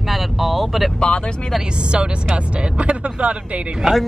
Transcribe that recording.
Mad at all, but it bothers me that he's so disgusted by the thought of dating me. I'm